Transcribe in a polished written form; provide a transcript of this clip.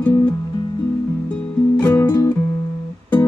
(no speech)